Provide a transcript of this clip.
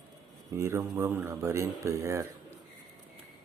விரும்பும் நபரின் பெயர்.